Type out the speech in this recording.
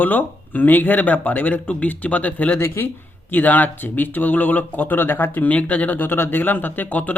হলো মেঘের ব্যাপার। এবার একটু বৃষ্টিপাতে ফেলে দেখি কি দাঁড়াচ্ছে, বৃষ্টিপাতগুলো কতটা দেখাচ্ছে, মেঘটা যেটা যতটা দেখলাম তাতে কতটা।